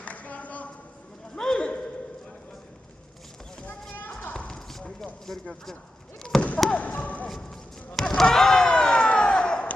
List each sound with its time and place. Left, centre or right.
0.0 s a sound: left
1.3 s a sound: centre
5.2 s speech: centre
6.3 s basketball bounce: centre
6.7 s basketball bounce: left
7.4 s basketball bounce: centre